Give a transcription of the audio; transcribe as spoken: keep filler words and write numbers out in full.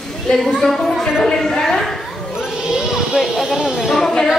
¿Les gustó cómo quedó la entrada? ¿Cómo quedó?